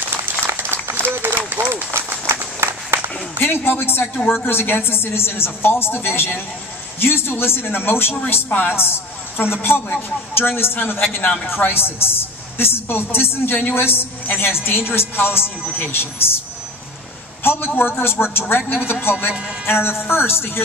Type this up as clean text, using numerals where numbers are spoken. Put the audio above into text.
Pitting public sector workers against the citizen is a false division used to elicit an emotional response from the public during this time of economic crisis. This is both disingenuous and has dangerous policy implications. Public workers work directly with the public and are the first to hear